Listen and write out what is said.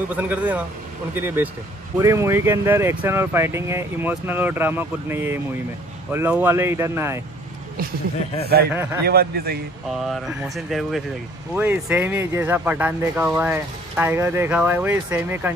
पसंद करते हैं ना, उनके लिए बेस्ट है। पूरी मूवी के अंदर एक्शन और फाइटिंग है, इमोशनल और ड्रामा कुछ नहीं है ये मूवी में, और लव वाले इधर ना आए। राइट, ये बात भी सही है। और मोहसिन तेरे को कैसी लगी? वही सेम ही, जैसा पठान देखा हुआ है, टाइगर देखा हुआ है, वही सेम ही।